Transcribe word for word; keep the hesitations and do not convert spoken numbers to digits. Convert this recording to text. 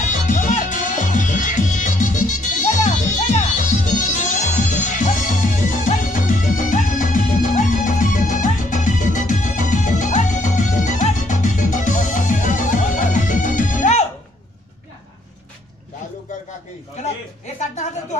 चालू कर काकी। चलो एक काटना हाथ तू।